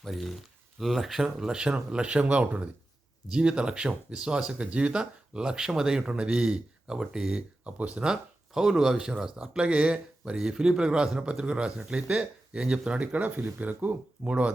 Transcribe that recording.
మరి లక్ష్యంగా ఉంటున్నది. జీవిత లక్ష్యం, విశ్వాస యొక్క జీవిత లక్ష్యం అదై ఉంటున్నది. కాబట్టి అపోస్తలుడైన పౌలు ఆ విషయం రాస్తాడు. అట్లాగే మరి ఫిలిప్పీలకు రాసిన పత్రిక రాసినట్లయితే ఏం చెప్తున్నాడు ఇక్కడ? ఫిలిప్పీలకు 3వ